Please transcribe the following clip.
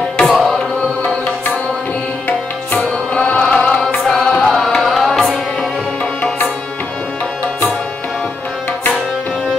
পরশমণি শোভা প্রাণে।